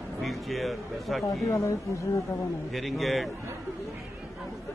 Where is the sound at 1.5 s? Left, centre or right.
Left.